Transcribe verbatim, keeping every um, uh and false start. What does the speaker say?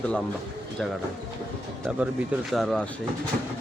লম্বা জায়গাটা। তারপরে ভিতরে তো আরও আছে।